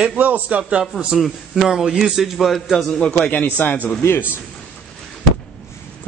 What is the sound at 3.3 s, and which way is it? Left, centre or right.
Speech, left.